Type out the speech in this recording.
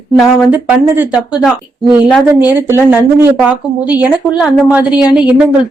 நான் வந்து பண்ணது தப்பு தான். நீ இல்லாத நேரத்துல நந்தினிய பார்க்கும்போது எனக்குள்ள அந்த மாதிரியான எண்ணங்கள்.